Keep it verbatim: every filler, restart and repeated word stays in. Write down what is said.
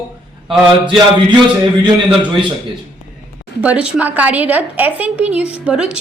અ, જે આ વિડીયો છે એ વિડીયોની અંદર જોઈ શકીએ છીએ. ભરૂચમાં કાર્યરત એસએનપી ન્યૂઝ ભરૂચ.